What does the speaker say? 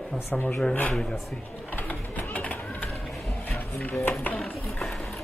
Tam sa môže aj medveď asi.